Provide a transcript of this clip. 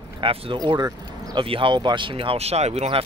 After the order of Yahweh Bashim Yahawashi. We don't have